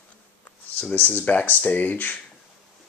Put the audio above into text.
So this is backstage.